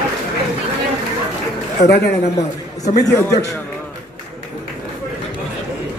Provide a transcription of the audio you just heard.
ರಾಜಣ್ಣ ನಮ್ಮ ಸಮಿತಿ ಅಧ್ಯಕ್ಷ.